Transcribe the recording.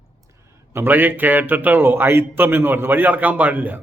നമ്മളൊക്കെ കേട്ടിട്ടുള്ളൂ അയിത്തം എന്ന് പറയുന്നത്, വഴി നടക്കാൻ പാടില്ല.